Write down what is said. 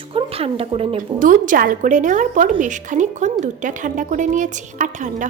ঠান্ডা করে নেব। দুধ জাল করে নেওয়ার পর বেশ খানিকক্ষণ দুধটা ঠান্ডা করে নিয়েছি। আর ঠান্ডা